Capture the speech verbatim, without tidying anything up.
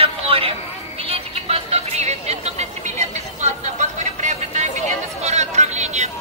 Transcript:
Море. Билетики по сто гривен, деткам до семи лет бесплатно. Подходим, приобретаем билеты, скоро отправление.